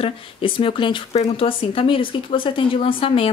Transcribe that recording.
Esse meu cliente perguntou assim: Tamires, o que que você tem de lançamento?